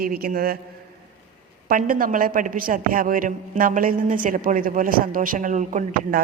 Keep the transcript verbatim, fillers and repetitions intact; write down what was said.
ജീവിക്കുന്നത്. പണ്ട് നമ്മളെ പഠിപ്പിച്ച അധ്യാപകരും നമ്മളിൽ നിന്ന് ചിലപ്പോൾ ഇതുപോലെ സന്തോഷങ്ങൾ ഉൾക്കൊണ്ടിട്ടുണ്ടാകും.